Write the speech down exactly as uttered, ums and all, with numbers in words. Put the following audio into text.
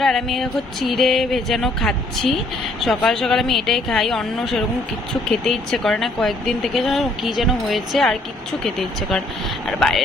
আর আমি দেখো চিড়ে ভেজানো খাচ্ছি। সকাল সকাল আমি এটাই খাই, অন্য সেরকম কিচ্ছু খেতে ইচ্ছে করে না। কয়েকদিন থেকে যেন কী যেন হয়েছে, আর কিচ্ছু খেতে ইচ্ছে করে না। আর বাইরে।